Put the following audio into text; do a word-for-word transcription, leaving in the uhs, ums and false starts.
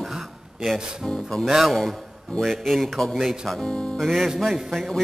Yes, and from now on, we're incognito. And here's me thinking we